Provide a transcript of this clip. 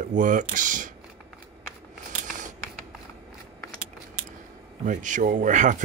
It works. Make sure we're happy.